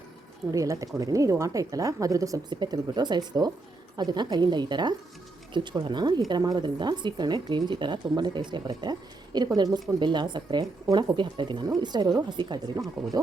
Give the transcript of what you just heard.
ನೋಡಿ, ಎಲ್ಲ ತೆಕ್ಕೊಂಡಿದ್ದೀನಿ. ಇದು ಆಟ ಇತ್ತಲ್ಲ, ಅದ್ರದ್ದು ಸ್ವಲ್ಪ ಸಿಪ್ಪೆ ತೆಗೆದ್ಬಿಟ್ಟು ಸೈಜ್ದು ಅದನ್ನು ಕೈಯಿಂದ ಈ ಥರ ಕಿವುಚ್ಕೊಳ್ಳೋಣ. ಈ ಥರ ಮಾಡೋದ್ರಿಂದ ಸೀಕರಣೆ ಗ್ರೇವಿ ಈ ಥರ ತುಂಬಾ ಟೇಸ್ಟಿಯಾಗಿ ಬರುತ್ತೆ. ಇದಕ್ಕೊಂದು 2-3 ಸ್ಪೂನ್ ಬೆಲ್ಲ, ಸಕ್ಕರೆ, ಒಣ ಕೊಬ್ಬರಿ ಹಾಕ್ತಾಯಿದ್ದೀನಿ ನಾನು. ಇಷ್ಟ ಇರೋರು ಹಸಿ ಕಾಯಿ ತುರಿನೂ ಹಾಕೋಬೋದು.